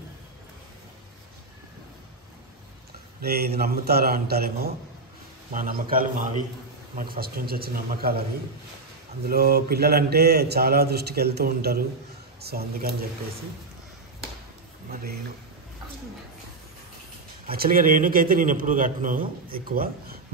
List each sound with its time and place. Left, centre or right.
3.2 s a man's voice: right
9.2 s a man's voice: right
17.5 s a man's voice: right